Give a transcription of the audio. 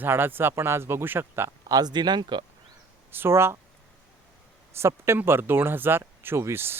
झाडाचं आपण आज बघू शकता. आज दिनांक 16 सप्टेंबर 2024.